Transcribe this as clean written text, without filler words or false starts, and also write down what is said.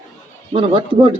మన వక్ఫ్ బోర్డు.